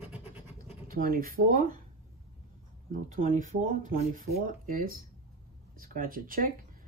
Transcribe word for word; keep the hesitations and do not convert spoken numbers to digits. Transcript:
twenty-four. No twenty-four. twenty-four is scratch a check.